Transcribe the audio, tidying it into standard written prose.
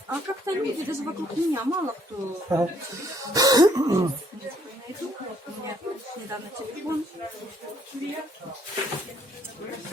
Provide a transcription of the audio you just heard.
А как-то люди даже вокруг меня, мало кто. Секундочку, я найду. У меня недавно телефон.